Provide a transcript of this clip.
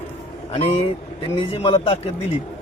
आणि त्यांनी जी मला ताकद दिली.